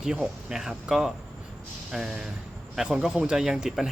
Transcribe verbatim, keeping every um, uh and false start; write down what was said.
ที่ หก นะครับ ก็ เอ่อหลายคนก็คงจะยังติดปัญ